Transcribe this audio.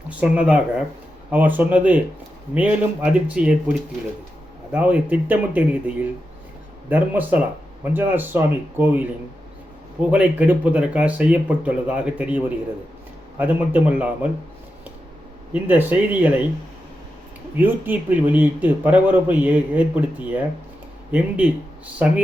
சொன்னதாக அவர் சொன்னது மேலும் அதிர்ச்சி ஏற்படுத்தியுள்ளது. அதாவது திட்டமிட்ட ரீதியில் தர்மஸ்தலா மஞ்சுநாத சுவாமி கோவிலின் புகழை கெடுப்பதற்காக செய்யப்பட்டுள்ளதாக தெரிய வருகிறது. அது மட்டுமல்லாமல் இந்த செய்திகளை யூடியூப்பில் வெளியிட்டு பரபரப்பை ஏற்படுத்திய MD Sameer.